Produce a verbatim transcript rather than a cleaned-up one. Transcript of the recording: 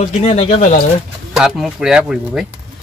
কিনি এনেকে পেলালে। হাত মোৰ পুৰিয়া পৰিব বে।